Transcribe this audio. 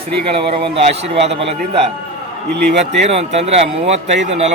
ಶ್ರೀಗಳವರ ಒಂದು ಆಶೀರ್ವಾದ ಬಲದಿಂದ ಇಲ್ಲಿ ಇವತ್ತೇನು ಅಂತಂದ್ರೆ 35-40.